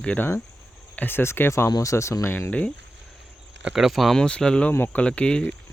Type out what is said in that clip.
దగ్గర SSK form houses ఉన్నాయండి. అక్కడ ఫామ్ హౌస్లలో మొక్కలకి.